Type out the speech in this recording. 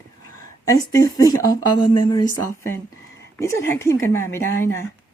I still think of our memories often. นี่จะ tag team กันมาไม่ได้นะ